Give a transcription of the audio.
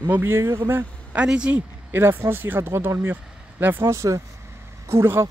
Mobilier urbain, allez-y. Et la France ira droit dans le mur. La France coulera.